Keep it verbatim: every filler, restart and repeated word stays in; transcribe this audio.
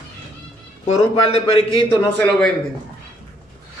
Por un par de periquitos no se lo venden.